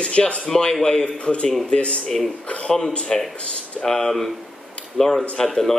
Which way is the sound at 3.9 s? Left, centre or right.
Centre.